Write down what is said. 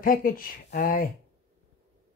Package I